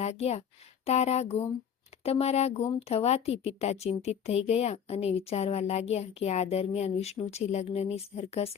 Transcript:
લાગ્યા. તમારા ગુમ થવાથી પિતા ચિંતિત થઈ ગયા અને વિચારવા લાગ્યા કે આ દરમિયાન વિષ્ણુજી લગ્નની સરઘસ.